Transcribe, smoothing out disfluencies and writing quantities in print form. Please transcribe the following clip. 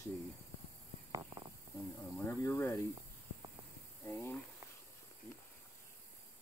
See, and whenever you're ready, aim.